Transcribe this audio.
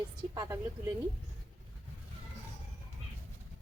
এসেছি, পাতাগুলো তুলে নিই।